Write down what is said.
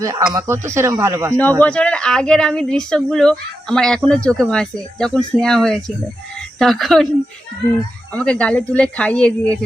আমাকেও তো সেরকম ভালোবাসতে হবে। 9 বছরের আগের আমি দৃশ্যগুলো আমার এখনো চোখে ভাসে, যখন স্নেহা হয়েছিল তখন আমাকে গালে তুলে খাইয়ে দিয়েছে।